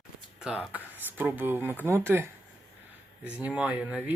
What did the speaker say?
Так, спробую вмикнути. Знімаю на відео.